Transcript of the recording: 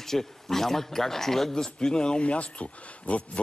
Че няма как човек да стои на едно място. В